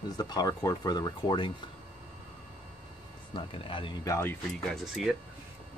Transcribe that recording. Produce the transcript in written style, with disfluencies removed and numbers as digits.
This is the power cord for the recording. It's not going to add any value for you guys to see it.